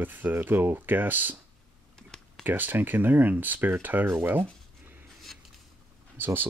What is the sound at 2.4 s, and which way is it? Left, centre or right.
Speech, right.